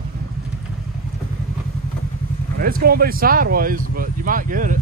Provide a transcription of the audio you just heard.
It's going to be sideways, but you might get it.